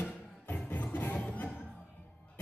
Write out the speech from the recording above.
(no speech)